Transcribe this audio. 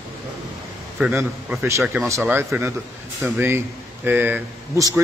Fernando, para fechar aqui a nossa live, Fernando também buscou.